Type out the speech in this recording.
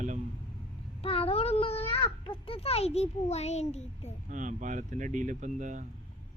പാലം. പാലം അപ്പുറത്തെ സൈഡിൽ പോവാൻ വേണ്ടിയിട്ട്. ആ പാലത്തിന്റെ അടിയിലിപ്പോൾ എന്താ?